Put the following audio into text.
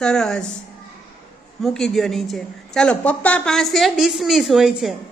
સરસ, મૂકી દો નીચે. ચાલો, પપ્પા પાસે ડિસમિસ હોય છે.